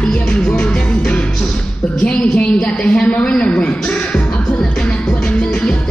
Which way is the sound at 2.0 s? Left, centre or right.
Centre.